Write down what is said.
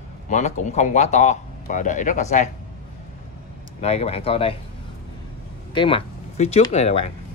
Mà nó cũng không quá to và để rất là sang. Đây các bạn coi đây, cái mặt phía trước này là bạn.